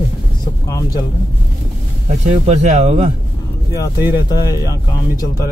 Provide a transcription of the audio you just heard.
सब काम चल रहा है। अच्छा, ऊपर से आओगा। ये आता ही रहता है, यहाँ काम ही चलता रहता।